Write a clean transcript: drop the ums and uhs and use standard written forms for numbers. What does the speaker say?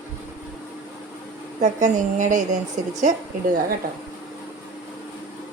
ഇതൊക്കെ നിങ്ങളുടെ ഇതനുസരിച്ച് ഇടുക കേട്ടോ.